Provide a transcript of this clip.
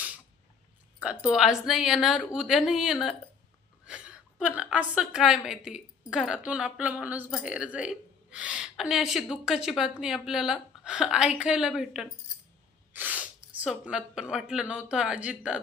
का तो आज नाही येणार, उद्या नाही येणार, पण असं काय माहिती घरातून आपला माणूस बाहेर जाईल आणि अशी दुःखाची बातमी आपल्याला ऐकायला भेटल. स्वप्नात पण वाटलं नव्हतं अजित दादा.